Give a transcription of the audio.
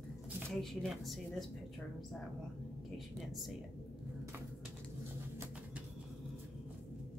In case you didn't see this picture, it was that one. In case you didn't see it.